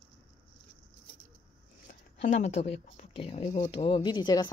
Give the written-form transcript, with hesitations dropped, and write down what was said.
하나만 더 볼게요. 이것도 미리 제가.